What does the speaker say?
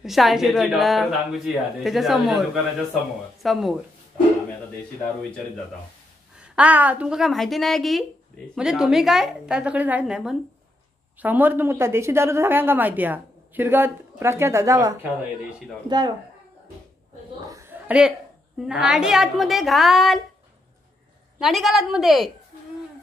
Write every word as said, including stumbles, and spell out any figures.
शाळेशी रोडला. डॉक्टर सांगूची या देशी त्याच्या समोर. दारूच्या दुकानाच्या समोर. समोर. आम्ही आता देशी दारू विचारित जातो. हा, तुमका काय माहिती नाही की म्हणजे तुम्ही काय त्याच्याकडे जायत नाही, पण समोर तुमका देशी दारू तर सगळ्यांका माहिती आहे, शिरगावात प्रख्यात आहे. जावा. प्रख्यात आहे देशी दारू. जावा. अरे नाडी आतमध्ये घाल, नाडी घाल आतमध्ये.